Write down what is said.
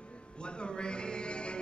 What a rain.